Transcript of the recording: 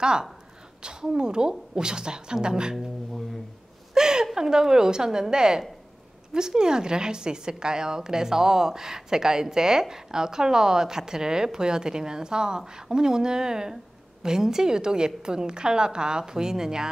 처음으로 오셨어요. 상담을. 오, 예. 상담을 오셨는데 무슨 이야기를 할 수 있을까요? 그래서 제가 이제 컬러 파트를 보여드리면서 어머니 오늘 왠지 유독 예쁜 컬러가 보이느냐.